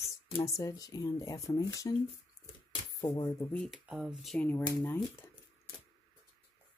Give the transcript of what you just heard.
Message and affirmation for the week of January 9th.